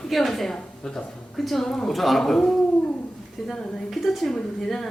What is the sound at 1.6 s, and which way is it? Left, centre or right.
Speech, centre.